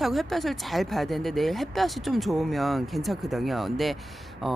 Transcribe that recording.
하고 햇볕을 잘 봐야 되는데 내일 햇볕이 좀 좋으면 괜찮거든요. 근데